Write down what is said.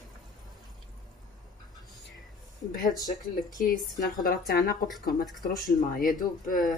بهذا الشكل كي سفنا الخضرة تاعنا، قلت لكم ما تكثروش الماء، يا دوب.